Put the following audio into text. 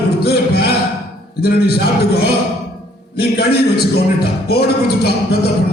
கொடுத்து, இப்ப இதுல நீ சாப்பிட்டுக்கோ, நீ கழுவி வச்சுக்கோன்னுட்டான். ஓடு கொடுத்துட்டான் பெத்த பொண்ணு.